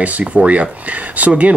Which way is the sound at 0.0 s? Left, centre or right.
Right.